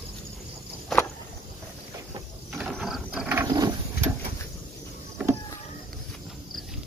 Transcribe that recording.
(no speech)